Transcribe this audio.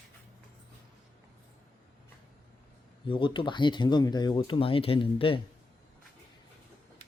요것도 많이 된 겁니다. 요것도 많이 됐는데.